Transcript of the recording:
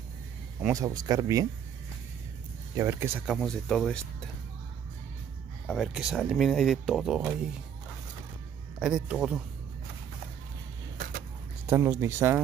Vamos a buscar bien y a ver qué sacamos de todo esto. A ver qué sale. Miren, hay de todo ahí. Hay de todo. Están los Nissan.